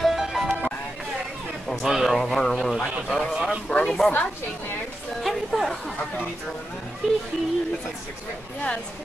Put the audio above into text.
I'm Barack Obama. Harry Potter. Yeah, it's